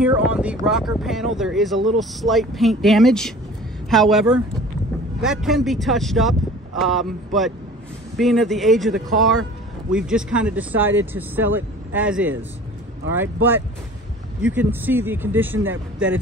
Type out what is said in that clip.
Here on the rocker panel, there is a little slight paint damage. However, that can be touched up, but being at the age of the car, we've just kind of decided to sell it as is. All right, but you can see the condition that it's